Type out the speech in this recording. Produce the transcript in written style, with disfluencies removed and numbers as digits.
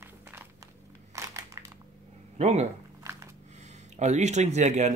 Junge. Also ich trinke sehr gerne.